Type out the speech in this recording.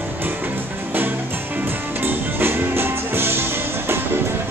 (no speech)